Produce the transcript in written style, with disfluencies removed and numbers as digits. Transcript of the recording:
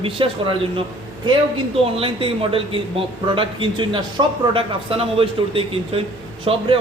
বিশ্বাস করার জন্য। কেউ কিন্তু অনলাইন থেকে মডেল প্রোডাক্ট কিনছেন না, সব product Afsana mobile store থেকে কিনছেন। সবরে।